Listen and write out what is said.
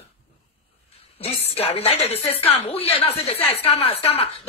This garri, like they say scam. Who here now say they say I scam her, scam her.